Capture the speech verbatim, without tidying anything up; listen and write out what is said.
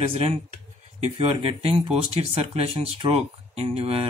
Resident, if you are getting posterior circulation stroke in your